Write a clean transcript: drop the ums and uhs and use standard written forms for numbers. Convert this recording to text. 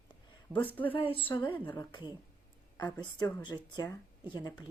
Бо спливають шалено роки, а без цього життя є не.